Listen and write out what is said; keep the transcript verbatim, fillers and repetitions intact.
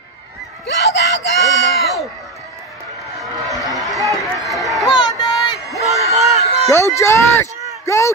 Go, go, go! Come on, Nate! Come on, Lamont! Go, Josh! Go,